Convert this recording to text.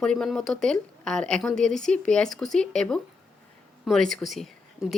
পরিমাণ মতো তেল। আর এখন দিয়ে দিচ্ছি পেঁয়াজ কুচি এবং মরিচ কুচি।